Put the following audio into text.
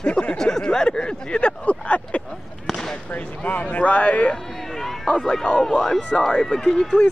Just let her, you know, like. That crazy mom. Right? I was like, oh, well, I'm sorry, but can you please